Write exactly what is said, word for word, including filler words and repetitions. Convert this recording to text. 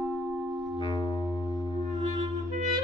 (no speech)